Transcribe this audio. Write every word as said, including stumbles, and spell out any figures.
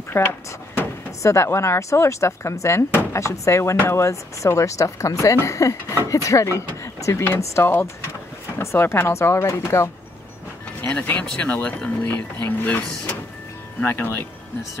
Prepped so that when our solar stuff comes in, I should say when Noah's solar stuff comes in, it's ready to be installed. The solar panels are all ready to go. And I think I'm just gonna let them leave hang loose. I'm not gonna like necessarily.